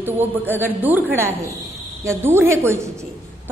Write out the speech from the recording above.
तो वो अगर दूर खड़ा है या दूर है कोई चीज़ें, तो।